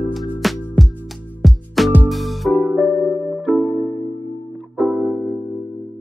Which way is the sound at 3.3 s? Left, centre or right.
Centre.